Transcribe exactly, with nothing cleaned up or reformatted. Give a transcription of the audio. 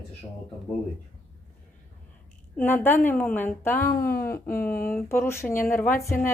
Що воно там болить. На даний момент там м, порушення нервації.